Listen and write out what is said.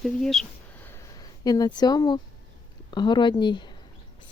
Їжу. І на цьому городній.